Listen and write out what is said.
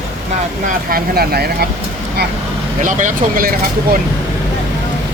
น่าทานขนาดไหนนะครับอ่ะเดี๋ยวเราไปรับชมกันเลยนะครับ ทุกคน